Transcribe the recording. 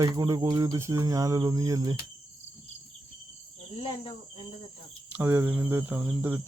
കൊണ്ട് കൊതുക് കത്തിച്ചത് ഞാനല്ലോ, നീയല്ലേ? എല്ലാം എന്റെ തെറ്റാണ്. അതെ അതെ, നിന്റെ തെറ്റാണ്, നിന്റെ തെറ്റ്.